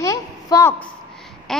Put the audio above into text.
है फॉक्स।